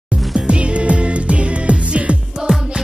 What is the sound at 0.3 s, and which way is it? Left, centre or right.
Music, right.